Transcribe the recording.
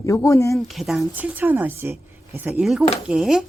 요거는 개당 7,000원씩. 그래서 7개에